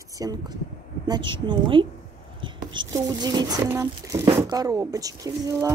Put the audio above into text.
Лифтинг ночной, что удивительно. Коробочки взяла.